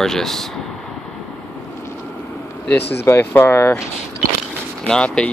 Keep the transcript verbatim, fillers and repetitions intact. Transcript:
Gorgeous. This is by far not the